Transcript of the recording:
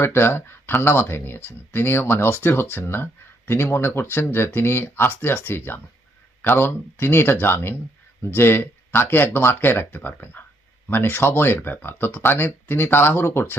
বিষয়টা ঠান্ডা মাথায় নিয়েছেন, তিনি মানে অস্থির হচ্ছেন না। তিনি মনে করছেন যে তিনি আস্তে আস্তেই যান, কারণ তিনি এটা জানেন যে তাকে একদম আটকায় রাখতে পারবে না, মানে সময়ের ব্যাপার। তো তিনি তাড়াহুড়ো করছেন।